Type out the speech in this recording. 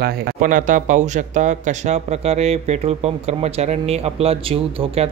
आहे. पण आता पाहू शकता कशा प्रकारे पेट्रोल पंप कर्मचाऱ्यांनी आपला जीव धोक्यात.